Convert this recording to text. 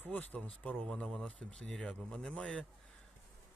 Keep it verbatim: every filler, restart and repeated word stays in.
Хвостом спарована вона з цим синірябим, а немає.